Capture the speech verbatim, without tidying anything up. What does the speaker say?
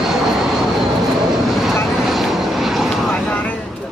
Carane bayare.